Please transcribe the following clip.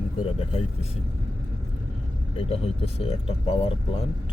করে দেখাইতেছি। এটা হইতেছে একটা পাওয়ার প্লান্ট।